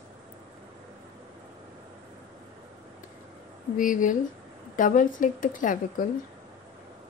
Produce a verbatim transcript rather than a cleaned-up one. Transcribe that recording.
We will double click the clavicle.